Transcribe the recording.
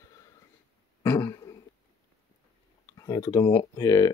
とても、